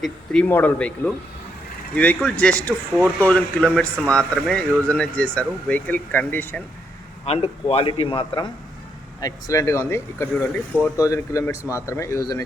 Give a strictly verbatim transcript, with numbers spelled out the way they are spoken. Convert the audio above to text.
Three model vehicle. ఈ vehicle just four thousand kilometers మాత్రమే use అనేది చేశారు. Vehicle condition and quality మాత్రం ఎక్సలెంట్గా ఉంది. ఇక్కడ చూడండి, four thousand kilometres మాత్రమే యూజ్ అనేది.